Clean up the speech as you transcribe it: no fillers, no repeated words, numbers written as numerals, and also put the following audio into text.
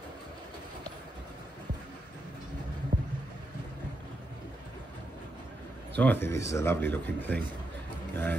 So I think this is a lovely looking thing. And